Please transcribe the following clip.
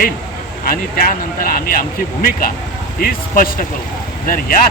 आणि त्यानंतर आम्ही आमची भूमिका ही स्पष्ट करू. जर या